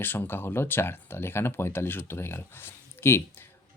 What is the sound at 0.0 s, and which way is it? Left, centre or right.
Speech, left.